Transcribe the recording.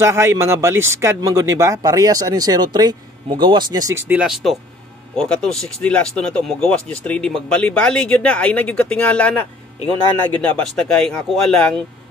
Usahay mga baliskad man gud ni ba? Parehas aning 03, mugawas niya 6D lasto. Or katong 6D lasto na to mugawas niya 3D, magbali-bali gyud na, ay na gyud katingala na. Ingon ana gyud na, basta kay ang ako alang.